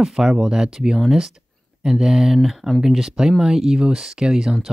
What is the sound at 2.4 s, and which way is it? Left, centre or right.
Speech, centre.